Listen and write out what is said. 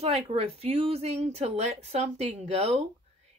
Like refusing to let something go.